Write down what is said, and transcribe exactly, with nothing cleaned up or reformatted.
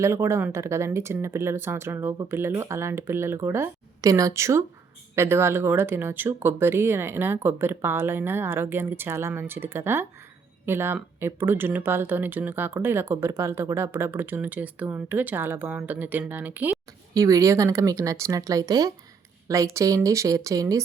పిల్లలు కూడా ఉంటారు కదండి, చిన్న పిల్లలు, సంవత్సరం లోపు పిల్లలు, అలాంటి పిల్లలు కూడా తినొచ్చు, పెద్దవాళ్ళు కూడా తినొచ్చు. కొబ్బరి అయినా కొబ్బరి పాలైనా ఆరోగ్యానికి చాలా మంచిది కదా. ఇలా ఎప్పుడు జున్ను పాలతోనే జున్ను కాకుండా ఇలా కొబ్బరి పాలతో కూడా అప్పుడప్పుడు జున్ను చేస్తూ ఉంటే చాలా బాగుంటుంది తినడానికి. ఈ వీడియో కనుక మీకు నచ్చినట్లయితే లైక్ చేయండి, షేర్ చేయండి.